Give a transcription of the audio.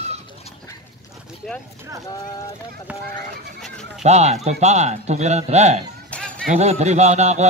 Pangan, Tumpangan, tumira ng tres. No good, rebound na ako.